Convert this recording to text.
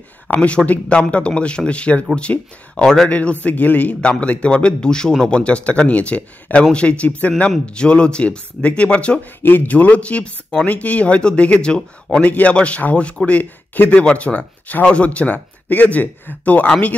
আমি সঠিক দামটা তোমাদের সঙ্গে শেয়ার করছি। অর্ডার ডিটেলসে গেলেই দামটা দেখতে পারবে, 249 টাকা নিয়েছে। এবং সেই চিপসের নাম জোলো চিপস। দেখতেই পারছো, এই জোলো চিপস অনেকেই হয়তো দেখেছো, অনেকেই আবার সাহস করে খেতে পারছো না, সাহস হচ্ছে না, ঠিক আছে? তো আমি